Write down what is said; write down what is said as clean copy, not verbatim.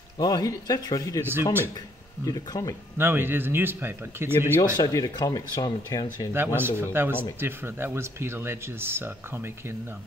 Oh, that's right. He did a comic. Did a comic. No, he did a newspaper. Kids Yeah, but he also did a comic, Simon Townsend. That was different. That was Peter Ledge's comic in.